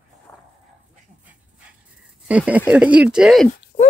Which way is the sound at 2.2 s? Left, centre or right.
Centre.